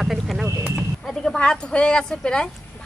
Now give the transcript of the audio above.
তাড়াতাড়ি ফেনা উঠে গেছে। এদিকে ভাত হয়ে গেছে প্রায়।